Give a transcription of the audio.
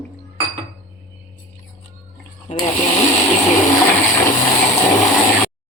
હવે આપણે આને પીસી લઈશું.